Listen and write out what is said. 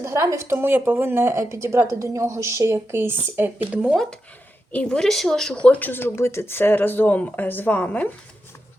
Грамів, тому я повинна підібрати до нього ще якийсь підмот. І вирішила, що хочу зробити це разом з вами.